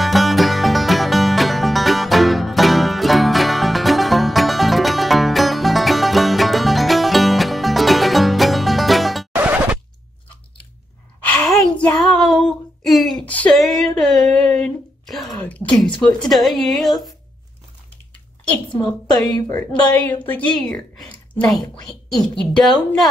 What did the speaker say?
Hey y'all, it's Shannon. Guess what today is? It's my favorite day of the year. Now, if you don't know,